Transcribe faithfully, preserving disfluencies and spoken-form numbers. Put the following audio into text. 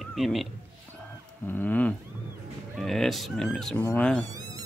Mimi. Hmm. Yes, mimi semua.